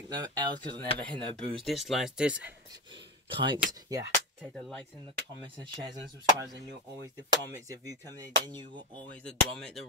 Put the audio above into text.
No L's, cause I never hit no booze. Dislikes, kites, yeah. Take the likes and the comments and shares and subscribes, and you're always the comments. If you come in, then you will always the grommet. The